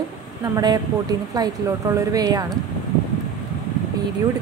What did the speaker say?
നമ്മുടെ എയർപോർട്ടിൽ നിന്ന് ഫ്ലൈറ്റിലോട്ടുള്ളൊരു വേ ആണ്. വീഡിയോ.